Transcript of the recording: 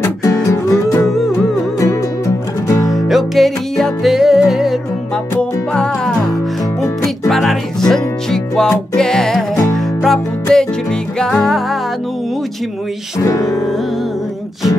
Eu queria ter uma bomba, um kit paralisante qualquer, pra poder te ligar no último instante.